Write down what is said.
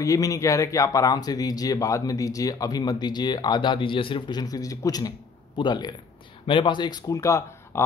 ये भी नहीं कह रहे कि आप आराम से दीजिए, बाद में दीजिए, अभी मत दीजिए, आधा दीजिए, सिर्फ ट्यूशन फीस दीजिए, कुछ नहीं, पूरा ले रहे हैं। मेरे पास एक स्कूल का